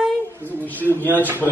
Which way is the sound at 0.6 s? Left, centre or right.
Left.